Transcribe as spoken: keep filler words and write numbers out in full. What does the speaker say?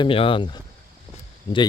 되면 이제.